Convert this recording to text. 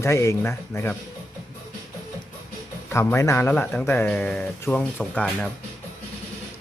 ใช้เองนะครับ ทำไว้นานแล้วล่ะตั้งแต่ช่วงสงกรานต์นะครับ